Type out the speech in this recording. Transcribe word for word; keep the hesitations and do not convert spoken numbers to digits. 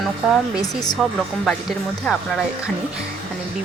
কম বেশি সব রকম বাজেটের মধ্যে আপনারা এখানে মানে।